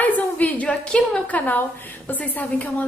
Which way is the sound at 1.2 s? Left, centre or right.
Left.